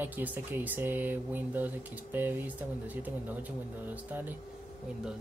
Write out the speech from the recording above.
Aquí este que dice Windows XP, Vista, Windows 7, Windows 8, Windows tales, Windows.